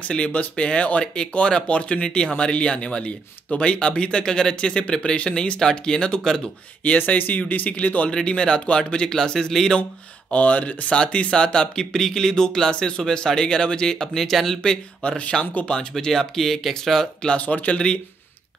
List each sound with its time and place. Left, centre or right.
0.0 s speech: left
1.0 s speech: left
7.1 s speech: left
8.1 s speech: left
10.3 s speech: left; by 15.0 s centre
15.0 s speech: left
16.1 s speech: centre
17.4 s speech: left